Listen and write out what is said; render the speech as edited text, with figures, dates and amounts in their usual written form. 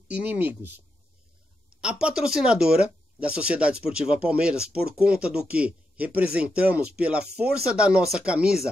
Inimigos. A patrocinadora da Sociedade Esportiva Palmeiras, por conta do que representamos pela força da nossa camisa.